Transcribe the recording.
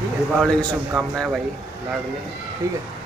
दीपावली की शुभकामनाएं भाई लाडले, ठीक है।